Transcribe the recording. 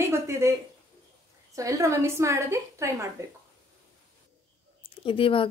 ಗೊತ್ತಿದೆ. So ಎಲ್ಲರೊಮ್ಮೆ miss ಮಾಡದೆ try ಮಾಡಬೇಕು. ಇದಿವಾಗ.